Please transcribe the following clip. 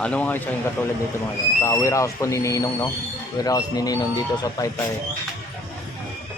Ano mga isa yung katulad dito mga idol? Sa warehouse po ni Ninong, no? Warehouse ni Ninong dito sa Taytay.